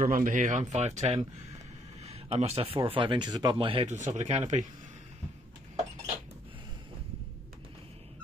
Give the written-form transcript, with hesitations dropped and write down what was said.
From under here, I'm 5'10". I must have 4 or 5 inches above my head on top of the canopy.